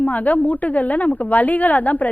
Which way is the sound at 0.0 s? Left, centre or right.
Left.